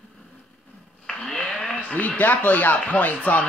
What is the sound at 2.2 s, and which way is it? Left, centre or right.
Speech, left.